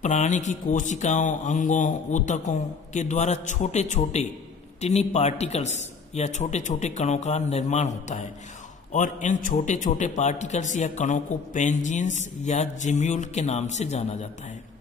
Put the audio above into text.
प्राणी की कोशिकाओं, अंगों, ऊतकों के द्वारा छोटे छोटे टिनी पार्टिकल्स या छोटे छोटे कणों का निर्माण होता है और इन छोटे छोटे पार्टिकल्स या कणों को पेंजीन्स या जिम्यूल के नाम से जाना जाता है।